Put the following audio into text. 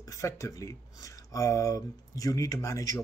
Effectively, you need to manage your